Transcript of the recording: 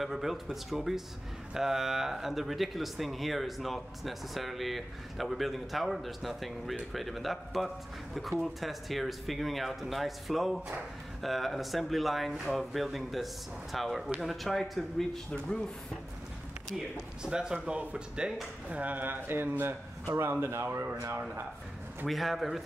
Ever built with Strawbees. And the ridiculous thing here is not necessarily that we're building a tower, there's nothing really creative in that, but the cool test here is figuring out a nice flow, an assembly line of building this tower. We're going to try to reach the roof here. So that's our goal for today, in around an hour or an hour and a half. We have everything.